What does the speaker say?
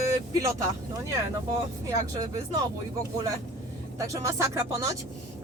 pilota. No nie, no bo jak żeby znowu i w ogóle. Także masakra ponoć.